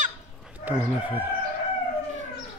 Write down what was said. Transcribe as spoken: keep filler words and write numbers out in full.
حطهم هنا في هذا.